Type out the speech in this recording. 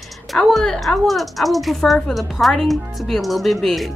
I would prefer for the parting to be a little bit big.